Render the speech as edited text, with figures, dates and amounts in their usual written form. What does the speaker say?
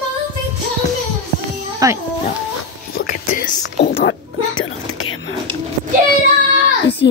Alright, now look at this. Hold on, let me turn off the camera. You see.